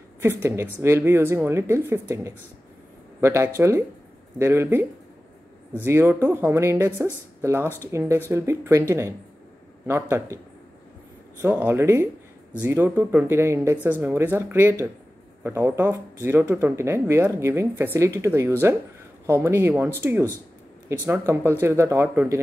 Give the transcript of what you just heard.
Fifth index. We will be using only till fifth index. But actually there will be 0 to how many indexes? The last index will be 29, not 30. So already 0 to 29 indexes memories are created. But out of 0 to 29, we are giving facility to the user how many he wants to use. It's not compulsory that all 29.